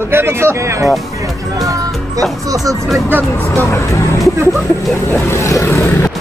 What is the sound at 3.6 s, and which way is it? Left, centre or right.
Speech, left.